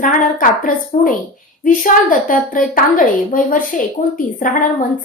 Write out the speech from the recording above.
राहणार कात्रज, पुणे. विशाल दत्तात्रय तांदळे, वय वर्षे 29, राहणार.